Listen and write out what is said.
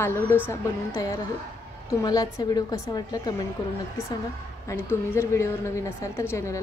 पालक डोसा बनवून तयार आहे. तुम्हाला आजचा व्हिडिओ कसा वाटला कमेंट करून नक्की सांगा आणि तुम्ही जर व्हिडिओवर नवीन असाल तर चॅनलला.